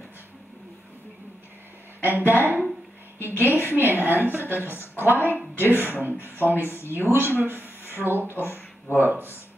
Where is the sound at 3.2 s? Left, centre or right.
Right.